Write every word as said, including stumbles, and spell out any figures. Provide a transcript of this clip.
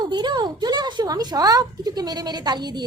বেরো, চলে আসো, আমি সব কিছুকে মেরে মেরে তাড়িয়ে দিয়ে।